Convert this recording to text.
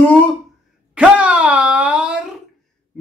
Car.